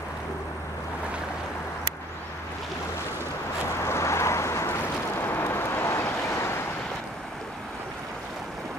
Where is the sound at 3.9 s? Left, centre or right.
Left.